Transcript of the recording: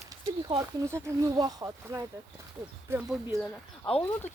Такі хатки, ну це прям нова хатка, знаєте, ну, прям побілена. А воно таке.